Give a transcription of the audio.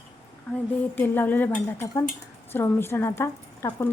आणि ते तेल लावलेल्या भांड्यात आपण सर्व मिश्रण आता टाकून.